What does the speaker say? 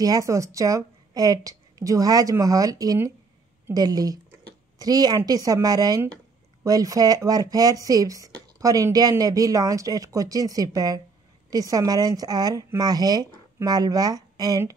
Itihas Utsav at Juhaz Mahal in Delhi. Three anti-submarine warfare ships for Indian Navy launched at Cochin Shipyard. These submarines are Mahe, Malwa and